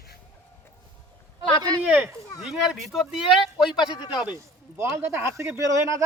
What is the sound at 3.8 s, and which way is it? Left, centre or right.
Speech, left.